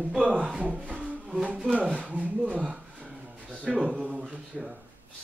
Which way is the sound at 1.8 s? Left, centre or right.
Right.